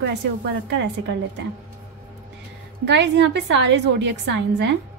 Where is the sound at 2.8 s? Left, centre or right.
Right.